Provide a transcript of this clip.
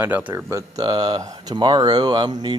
Out there, but tomorrow I need.